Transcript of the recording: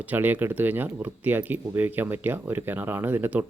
ചളിയൊക്കെ എടുത്തു കഴിഞ്ഞാൽ വൃത്തിയാക്കി ഉപയോഗിക്കാൻ പറ്റിയ ഒരു കിണറാണ്. ഇതിന്റെ തൊട്ട്